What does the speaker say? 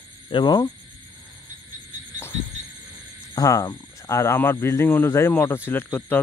এবং হ্যাঁ, আর আমার বিল্ডিং অনুযায়ী মোটর সিলেক্ট করতে হবে।